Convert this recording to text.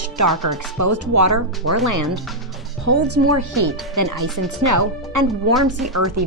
Darker exposed water or land, holds more heat than ice and snow, and warms the earth.